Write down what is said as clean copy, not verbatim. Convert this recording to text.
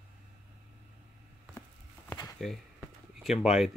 Okay, you can buy it.